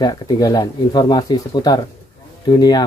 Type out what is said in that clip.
Tidak ketinggalan informasi seputar dunia.